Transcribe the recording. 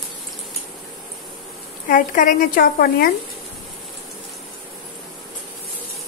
Add करेंगे chop onion.